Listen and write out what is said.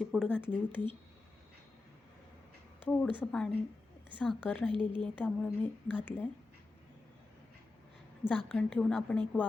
पूड घातली होती. थोडंसं पाणी, साखर राहिलेली आहे त्यामुळे मी घातलं आहे. झाकण ठेवून आपण एक वाफ.